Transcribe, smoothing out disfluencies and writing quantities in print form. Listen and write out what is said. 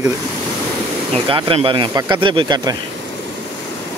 இருக்குது. உங்களுக்கு காட்டுறேன் பாருங்கள், பக்கத்துலேயே போய் காட்டுறேன்.